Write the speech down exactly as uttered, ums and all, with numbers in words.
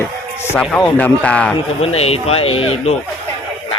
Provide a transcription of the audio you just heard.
ซับน้ำตา สมมติไอ้ซอยไอ้ลูก